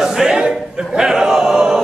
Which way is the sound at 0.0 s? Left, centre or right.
Centre.